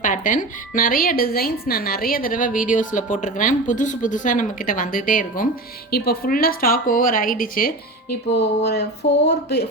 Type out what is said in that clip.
Pattern. நிறைய designs நான் நிறைய தடவை வீடியோஸில் போட்டிருக்கிறேன். புதுசு புதுசாக நம்மக்கிட்ட வந்துகிட்டே இருக்கும். இப்போ ஃபுல்லாக ஸ்டாக் ஓவர் ஆயிடுச்சு. இப்போது ஒரு 4.